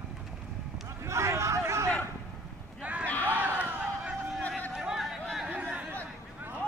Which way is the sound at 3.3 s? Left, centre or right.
Right.